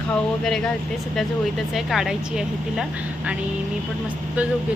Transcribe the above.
खाऊ वगैरे घालते. सध्या झोळीतच आहे, काढायची आहे तिला. आणि मी पण मस्त झोपेत.